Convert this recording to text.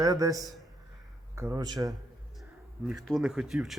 Десь. Коротше, ніхто не хотів.